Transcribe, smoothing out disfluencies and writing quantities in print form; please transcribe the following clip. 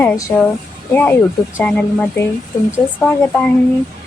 या यूट्यूब चॅनलमध्ये तुमचं स्वागत आहे.